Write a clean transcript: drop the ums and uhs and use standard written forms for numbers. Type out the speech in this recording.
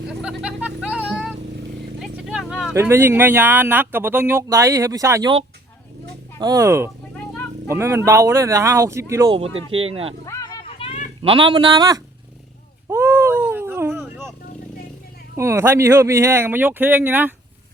เป็นแม่ยิ่งแม่ยาหนักก็บ่ต้องยกใดให้ผู้ชายยก เออ บ่แม่นมันเบาเด้อนะ50-60 กิโลบ่เต็มเข่งนะ มา มา บุญนามา โอ้ เออ ถ้ามีเหือมีแฮงมายกเข่งนี่นะ